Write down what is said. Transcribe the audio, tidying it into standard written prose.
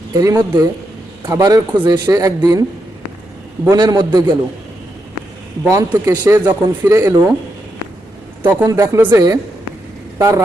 এরই মধ্যে খাবারের খোঁজে সে একদিন বনের মধ্যে গেল। বন থেকে সে যখন ফিরে এলো, তখন দেখলো যে তার